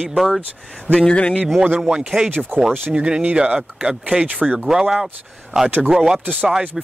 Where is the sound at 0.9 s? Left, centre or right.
Left.